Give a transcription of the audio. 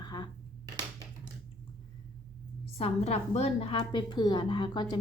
นะคะ สำหรับเบิ้ลนะคะไปเผื่อนะคะก็จะ